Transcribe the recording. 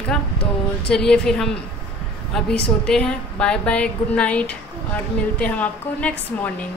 का। तो चलिए फिर हम अभी सोते हैं। Bye bye, good night, और मिलते हैं हम आपको नेक्स्ट मॉर्निंग।